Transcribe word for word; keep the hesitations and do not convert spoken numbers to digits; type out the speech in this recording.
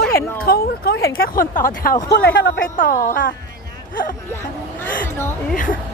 เห็นเขาเขาเห็นแค่คนต่อแถวเขาเลยให้เราไปต่อค่ะ อยากรู้มากเลยเนาะ